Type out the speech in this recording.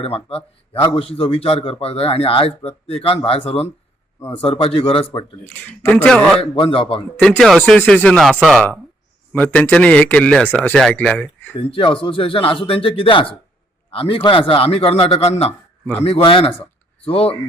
कडेन मागता, ह्या गोश्टीचो विचार करपाक जाय आनी आयज प्रत्येकान भायर सरून सरपाची गरज पडटली. नातर हें बंद जावपाक जाय. तेंचे असोसिएशन आसा, मागीर तेंच्यांनी हे केल्ले आसा अशें आयकलें हांवें. तेंचे असोसिएशन आसूं, तेंचे कितें आसूं, आमी खंय आसा? आमी कर्नाटकान ना, आमी गोंयान आसा. सो.